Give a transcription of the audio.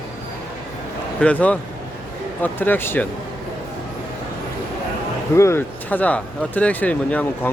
그래서 attraction, 그걸 찾아. Attraction이 뭐냐면.